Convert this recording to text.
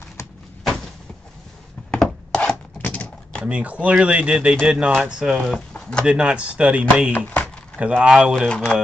I mean, clearly they did not study me, because I would have.